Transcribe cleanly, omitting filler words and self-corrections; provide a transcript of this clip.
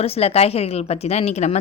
ஒரு சில காய்கறிகள் பற்றி தான் இன்றைக்கி நம்ம